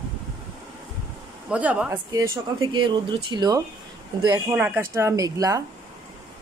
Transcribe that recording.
মজা বা। আজকে সকাল থেকে রৌদ্র ছিল, কিন্তু এখন আকাশটা মেঘলা।